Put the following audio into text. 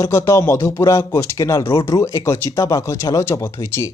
ଅନ୍ତର୍ଗତ Madhupura cost canal ରୋଡରୁ ଏକ ଚିତାବାଘ ଛାଲ ଜବତ ହୋଇଛି।